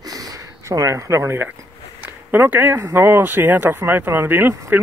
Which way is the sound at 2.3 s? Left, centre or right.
Right.